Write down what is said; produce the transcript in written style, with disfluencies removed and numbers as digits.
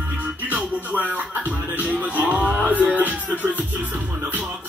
You know him well. By the name of Oh, yeah. Gangsta Christian, someone to fuck.